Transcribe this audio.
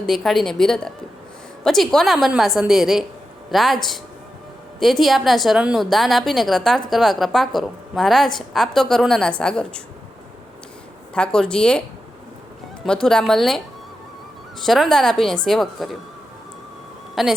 દેખાડીને બિરદ આપ્યું. પછી કોના મનમાં સંદેહ રે રાજ? તેથી આપના શરણનું દાન આપીને કૃતાર્થ કરવા કૃપા કરો. મહારાજ, આપ તો કરુણાના સાગર છો. ઠાકોરજીએ મથુરામલને શરણદાન આપીને સેવક કર્યો અને